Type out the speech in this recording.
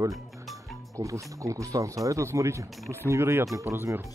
Конкурс танца. А этот, смотрите, просто невероятный по размеру.